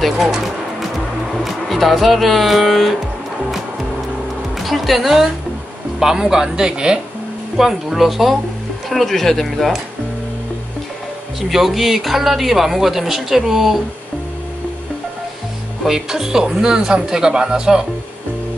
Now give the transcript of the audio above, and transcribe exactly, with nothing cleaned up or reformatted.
되고, 이 나사를 풀 때는 마모가 안 되게 꽉 눌러서 풀어주셔야 됩니다. 지금 여기 칼날이 마모가 되면 실제로 거의 풀 수 없는 상태가 많아서.